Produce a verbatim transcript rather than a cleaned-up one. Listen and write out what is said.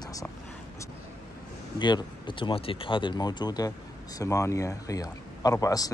حصان. بس جير اوتوماتيك هذه الموجودة ثمانية غيار، أربع.